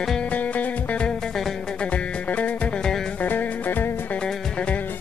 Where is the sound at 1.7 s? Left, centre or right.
Left.